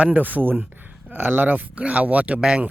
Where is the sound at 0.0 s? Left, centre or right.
Right.